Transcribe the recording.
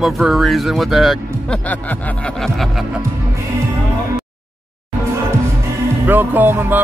For a reason. What the heck? Bill Coleman, my